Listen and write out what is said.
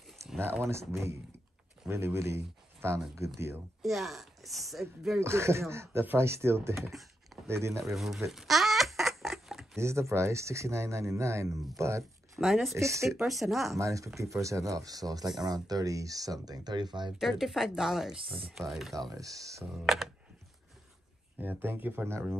That one is, we really, really found a good deal. Yeah, it's a very good deal. The price still there. They did not remove it. This is the price, $69.99, but minus 50% off. Minus 50% off. So it's like around 30 something, 35, $35. $35. So yeah, thank you for not removing.